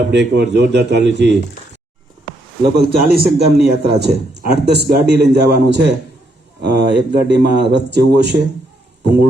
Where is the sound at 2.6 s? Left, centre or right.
Right.